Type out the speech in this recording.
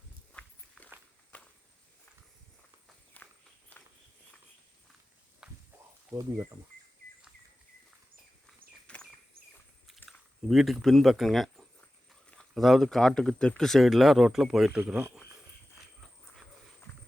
கோபி வட்டமா வீட்டுக்கு பின்பக்கங்க, அதாவது காட்டுக்கு தெற்கு சைடில் ரோட்டில் போயிட்டுருக்குறோம்.